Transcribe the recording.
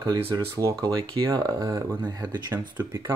There is local IKEA when I had the chance to pick up.